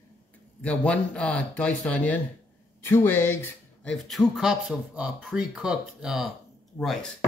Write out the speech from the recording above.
Got one diced onion, 2 eggs. I have 2 cups of pre-cooked rice.